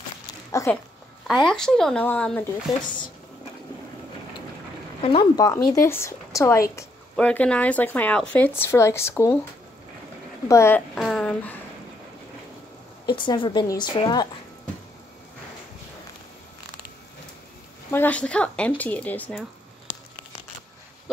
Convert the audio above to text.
Okay, I actually don't know what I'm gonna do with this. My mom bought me this to like organize like my outfits for like school, but it's never been used for that. Oh my gosh, look how empty it is now.